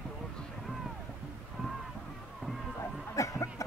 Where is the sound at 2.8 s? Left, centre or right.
Left.